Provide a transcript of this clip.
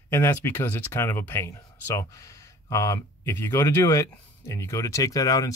And that's because it's kind of a pain. So if you go to do it and you go to take that out and